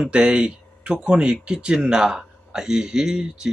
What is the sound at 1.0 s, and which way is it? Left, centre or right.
A man's voice, centre.